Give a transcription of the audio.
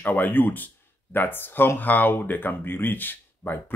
Our youth that somehow they can be rich by.